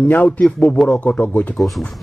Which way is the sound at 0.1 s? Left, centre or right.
Left.